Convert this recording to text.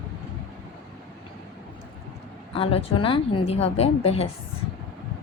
আলোচনা হিন্দি হবে বেহেস।